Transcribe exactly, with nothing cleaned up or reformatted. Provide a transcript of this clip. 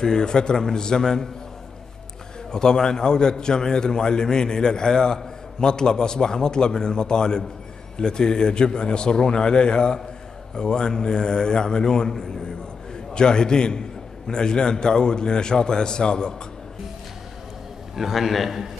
في فترة من الزمن. وطبعا عودة جمعية المعلمين إلى الحياة مطلب، أصبح مطلب من المطالب التي يجب أن يصرون عليها وأن يعملون جاهدين من أجل أن تعود لنشاطها السابق. نهنئ.